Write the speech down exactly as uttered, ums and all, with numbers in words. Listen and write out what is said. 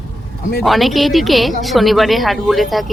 অনেকে এটিকে শনিবারের হাট বলে থাকে।